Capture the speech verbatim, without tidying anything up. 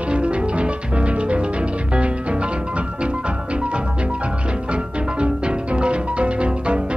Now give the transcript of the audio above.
(no speech)